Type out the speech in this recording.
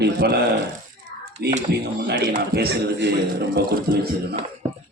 பல விஐபிங்க முன்னாடி நான் பேசுகிறதுக்கு ரொம்ப கொடுத்து வச்சிருக்கணும்.